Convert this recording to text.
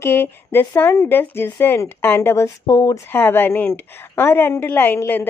Okay, the sun does descend and our sports have an end. ആ രണ്ട് ലൈനിൽ എന്താ?